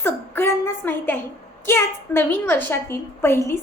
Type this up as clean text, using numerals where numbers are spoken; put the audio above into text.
सगळ्यांनाच माहिती आहे की आज नवीन वर्षातील पहिली.